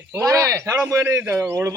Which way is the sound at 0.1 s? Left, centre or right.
Right.